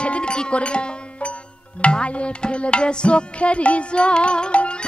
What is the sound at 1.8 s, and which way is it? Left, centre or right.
Tabla, left.